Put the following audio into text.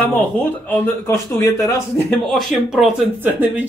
Samochód, on kosztuje teraz, nie wiem, 8% ceny.